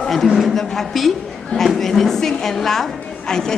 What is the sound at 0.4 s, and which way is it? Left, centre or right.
A man's voice, centre.